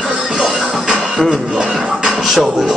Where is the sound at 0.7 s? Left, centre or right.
Centre.